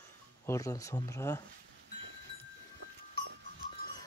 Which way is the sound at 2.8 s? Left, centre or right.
Right.